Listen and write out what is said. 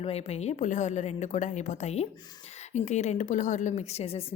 అయిపోయి పులిహోరలు రెండు కూడా అయిపోతాయి. ఇంకా ఈ రెండు పులిహోరలు మిక్స్ చేసేసి.